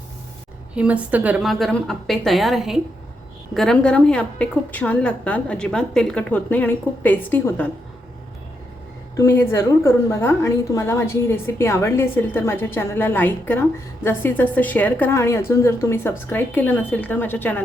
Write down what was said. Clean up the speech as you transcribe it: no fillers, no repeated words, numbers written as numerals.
हे मस्त गरमागरम आप्पे तयार आहे. गरम गरम हे आप्पे खूप छान लागतात, अजिबात तेलकट होत नाही आणि खूप टेस्टी होतात. तुम्ही हे जरूर करून बघा आणि तुम्हाला माझी ही रेसिपी आवडली असेल तर माझ्या चॅनलला लाईक करा, जास्तीत जास्त शेअर करा आणि अजून जर तुम्ही सबस्क्राईब केलं नसेल तर माझ्या चॅनल.